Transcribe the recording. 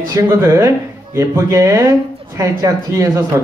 친구들 예쁘게 살짝 뒤에서 서.